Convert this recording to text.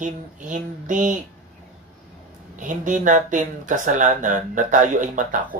Hindi natin kasalanan na tayo ay matakot.